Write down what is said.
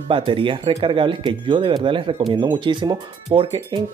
Baterías recargables que yo de verdad les recomiendo muchísimo porque en